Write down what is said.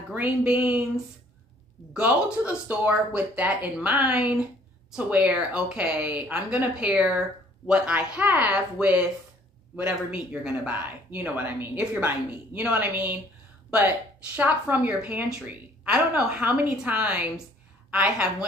Green beans, go to the store with that in mind to where, okay, I'm gonna pair what I have with whatever meat you're gonna buy. You know what I mean? If you're buying meat, you know what I mean? But shop from your pantry. I don't know how many times I have went